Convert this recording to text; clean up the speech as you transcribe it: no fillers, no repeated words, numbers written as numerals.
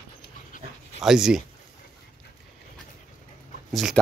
عايز إيه؟ نزلت.